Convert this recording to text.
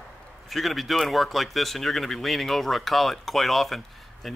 If you're going to be doing work like this and you're going to be leaning over a collet quite often and